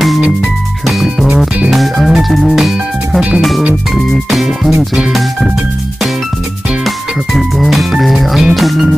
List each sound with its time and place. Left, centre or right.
1.0 s music: centre
1.7 s music: centre
7.3 s music: centre